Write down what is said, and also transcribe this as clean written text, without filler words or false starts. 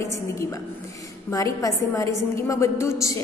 જિંદગીમાં. મારી પાસે મારી જિંદગીમાં બધું જ છે.